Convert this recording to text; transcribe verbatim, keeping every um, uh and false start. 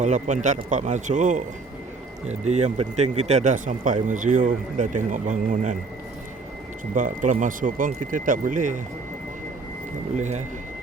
Walaupun tak dapat masuk, jadi yang penting kita dah sampai museum, dah tengok bangunan. Sebab kalau masuk pun kita tak boleh. Tak boleh eh.